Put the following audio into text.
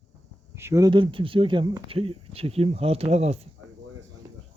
Şöyle dedim kimse yokken çekeyim hatıra kalsın. Hadi kolay gelsin.